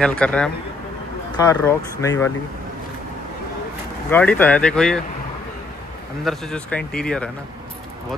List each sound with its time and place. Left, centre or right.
0.0 s speech: centre
4.1 s speech: centre
6.2 s speech: centre